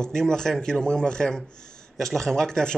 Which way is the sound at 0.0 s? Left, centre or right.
Centre.